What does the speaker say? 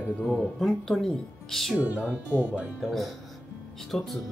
けど、本当に紀州南高梅の一粒。